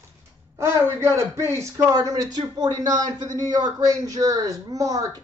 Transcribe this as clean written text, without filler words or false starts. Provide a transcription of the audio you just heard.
All right, we've got a base card, number 249 for the New York Rangers, Mark